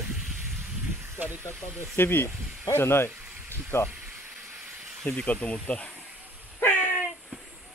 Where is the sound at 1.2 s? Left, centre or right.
Right.